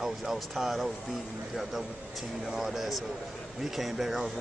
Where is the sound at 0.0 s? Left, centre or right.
Centre.